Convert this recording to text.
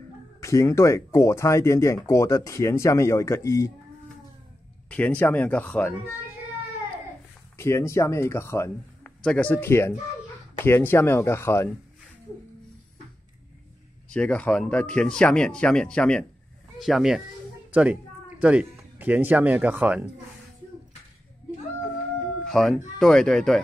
平对果差一点点，果的田下面有一个一，田下面有个横，田下面一个横，这个是田，田下面有个横，写个横在田下面，下面，下面，下面，这里，这里，田下面有个横，横，对对对。